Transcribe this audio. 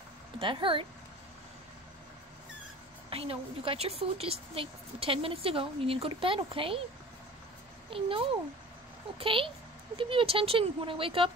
But that hurt. I know, you got your food just like 10 minutes ago. You need to go to bed, okay? I know. Okay? I'll give you attention when I wake up.